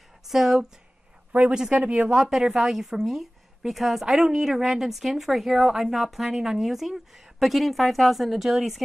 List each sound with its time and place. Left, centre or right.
0.3 s speech: centre
1.5 s speech: centre
2.0 s a woman's voice: centre